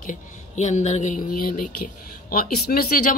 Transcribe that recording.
ये अंदर गई हुई है देखिए। और इसमें से जब